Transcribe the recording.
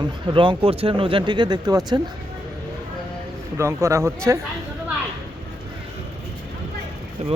রং করছে নৌযানটিকে, দেখতে পাচ্ছেন রং করা হচ্ছে। এবং।